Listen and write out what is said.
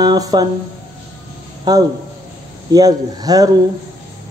Au yazharu.